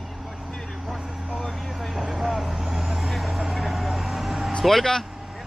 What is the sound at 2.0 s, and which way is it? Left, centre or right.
Vehicle, centre.